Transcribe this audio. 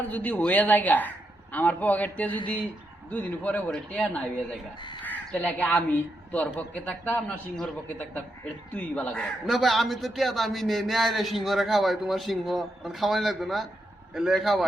যদি হয়ে জায়গা আমার পকেটে যদি দুদিন পরে পরে টেয়া না হয়ে জায়গা, তাহলে একে আমি তোর পক্ষে থাকতাম না সিংহর পক্ষে থাকতাম, এটা তুই বালা করে কর। না ভাই, আমি তো টিয়া তো আমি নেই নেয় রে, সিংহরে খাওয়াই, তোমার সিংহ খাওয়াই লাগতো না, এলে খাওয়াই।